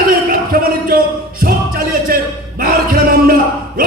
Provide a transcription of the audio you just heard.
ব্যবসা বাণিজ্য সব চালিয়েছে, মার খেলাম আমরা।